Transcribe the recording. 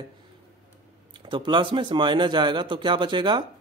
तो प्लस में से माइनस जाएगा तो क्या बचेगा?